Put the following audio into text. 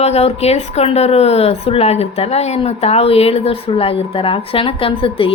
ಅವಾಗ ಅವ್ರು ಕೇಳಿಸ್ಕೊಂಡವರು ಸುಳ್ಳಾಗಿರ್ತಾರ ಏನು, ತಾವು ಹೇಳಿದವ್ರು ಸುಳ್ಳಾಗಿರ್ತಾರ? ಆ ಕ್ಷಣಕ್ಕೆ ಅನ್ಸುತ್ತೆ.